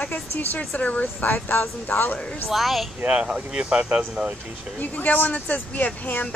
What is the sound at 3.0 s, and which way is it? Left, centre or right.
Speech, centre.